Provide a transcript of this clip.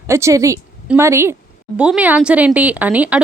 Cherry, మరి భూమి answer ఏంటి అని.